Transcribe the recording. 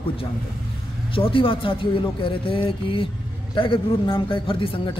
कुछ जानते हैं। चौथी बात साथियों, ये लोग कह रहे थे कि टाइगर ग्रुप नाम का एक फर्जी संगठन।